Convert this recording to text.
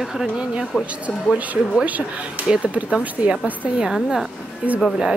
Хранения хочется больше и больше, и это при том, что я постоянно избавляюсь.